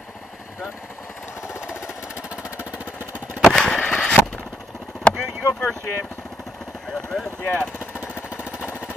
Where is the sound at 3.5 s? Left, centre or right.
Centre.